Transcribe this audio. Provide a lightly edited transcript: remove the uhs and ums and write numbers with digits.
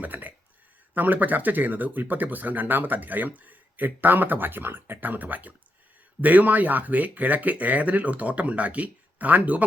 നിയമത്തിന്റെ. നമ്മളിപ്പോൾ ചർച്ച ചെയ്യുന്നത് ഉൽപ്പത്തി പുസ്തകം 2-ാമത്തെ അധ്യായം 8-ാമത്തെ വാക്യമാണ്. 8-ാമത്തെ വാക്യം, ദൈവമായ യാഹ്വേ കിഴക്ക് ഏദനിൽ ഒരു തോട്ടമുണ്ടാക്കി താൻ രൂപം